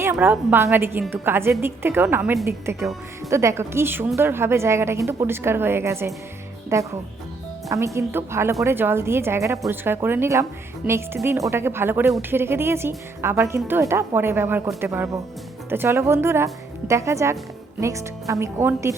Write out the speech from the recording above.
আমরা বাঙালি কিন্তু কাজের দিক থেকেও নামের দিক থেকেও। তো দেখো কি সুন্দরভাবে জায়গাটা কিন্তু পরিষ্কার হয়ে গেছে। দেখো আমি কিন্তু ভালো করে জল দিয়ে জায়গাটা পরিষ্কার করে নিলাম। নেক্সট দিন ওটাকে ভালো করে উঠিয়ে রেখে দিয়েছি, আবার কিন্তু এটা পরে ব্যবহার করতে পারবো। তো চলো বন্ধুরা, দেখা যাক নেক্সট আমি কোন টিপস।